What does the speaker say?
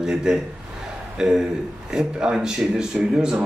Hep aynı şeyleri söylüyoruz ama.